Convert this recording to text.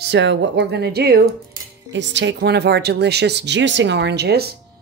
So what we're going to do is take one of our delicious juicing oranges.